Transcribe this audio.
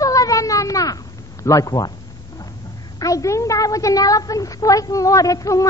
Than that. Like what? I dreamed I was an elephant squirting water through